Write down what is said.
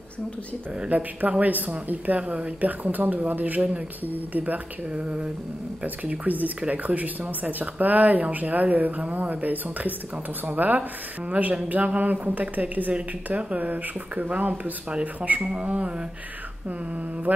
C'est bon tout de suite. La plupart, ouais, ils sont hyper, hyper contents de voir des jeunes qui débarquent parce que du coup ils se disent que la Creuse justement ça attire pas et en général vraiment ils sont tristes quand on s'en va. Moi j'aime bien vraiment le contact avec les agriculteurs, je trouve que voilà, on peut se parler franchement,